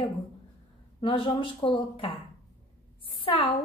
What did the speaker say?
Nós vamos colocar sal.